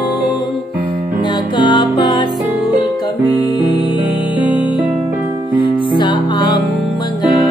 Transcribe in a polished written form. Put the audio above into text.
Nagabasol kami sa among mga.